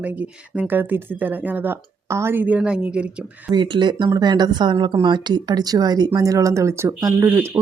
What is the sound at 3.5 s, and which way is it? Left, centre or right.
Speech, right.